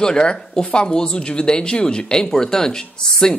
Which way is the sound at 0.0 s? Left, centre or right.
Left.